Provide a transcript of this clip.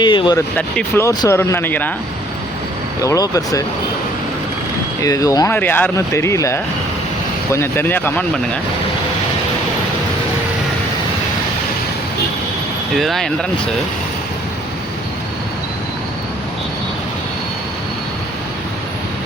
ஒரு 30 ஃப்ளோர்ஸ் வரும்னு நினைக்கிறேன். எவ்வளோ பெருசு. இதுக்கு ஓனர் யாருன்னு தெரியல, கொஞ்சம் தெரிஞ்சால் கமெண்ட் பண்ணுங்கள். இதுதான் என்ட்ரன்ஸு.